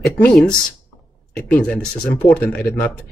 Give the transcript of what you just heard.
It means, and this is important, I did not